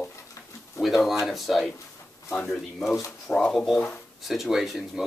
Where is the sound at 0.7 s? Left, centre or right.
Centre.